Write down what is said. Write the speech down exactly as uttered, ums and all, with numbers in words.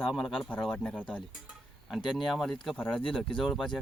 आम्हाला काल फराळ वाटण्याकरता आले आणि त्यांनी आम्हाला इतकं फराळ दिलं की जवळपास.